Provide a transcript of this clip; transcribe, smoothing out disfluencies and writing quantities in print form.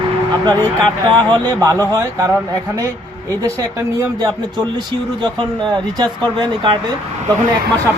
আপনার এই কার্ডটা হলে ভালো হয়, কারণ এখানে এই দেশে একটা নিয়ম যে আপনি 40 ইউরো যখন রিচার্জ করবেন এই কার্ডে, তখন এক মাস।